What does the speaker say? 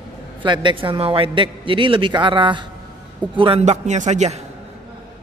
Flat deck sama wide deck. Jadi lebih ke arah ukuran baknya saja.